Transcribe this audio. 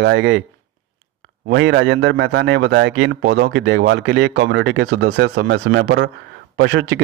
लगाए गए। वहीं राजेंद्र मेहता ने बताया कि इन पौधों की देखभाल के लिए कम्युनिटी के सदस्य समय समय पर पशु।